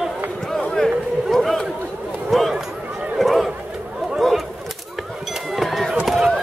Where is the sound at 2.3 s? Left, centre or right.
Centre.